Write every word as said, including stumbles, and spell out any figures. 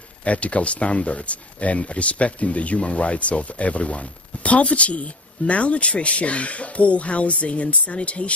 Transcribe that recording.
Ethical standards and respecting the human rights of everyone. Poverty, malnutrition, poor housing and sanitation.